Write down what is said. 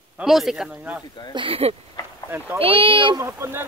Música. Entonces, y vamos a poner.